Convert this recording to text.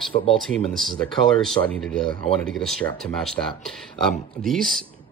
Football team, and this is their colors, so I wanted to get a strap to match that. These